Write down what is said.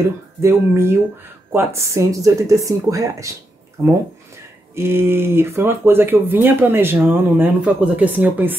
Deu R$ 1.485, tá bom? E foi uma coisa que eu vinha planejando, né? Não foi uma coisa que assim eu pensei.